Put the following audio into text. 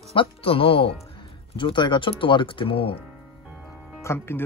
マットの状態がちょっと悪くても、完品で。